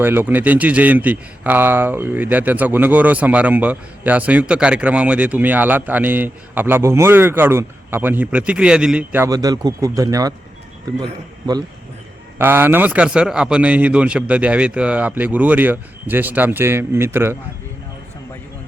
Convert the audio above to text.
लोकनेत्यांची जयंती, हा विद्यार्थ्यांचा गुणगौरव समारंभ या संयुक्त कार्यक्रमामध्ये तुम्ही आलात आणि आपला बहुमूल्य वेळ काढून आपण ही प्रतिक्रिया दिली, त्याबद्दल खूप खूप धन्यवाद. तुम्ही बोलतो बोल. नमस्कार सर, आपण ही दोन शब्द द्यावेत. आपले गुरुवर्य, ज्येष्ठ आमचे मित्र. माझे नाव संभाजी.